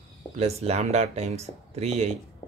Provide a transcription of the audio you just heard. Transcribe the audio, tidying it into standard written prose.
plus lambda times 3i.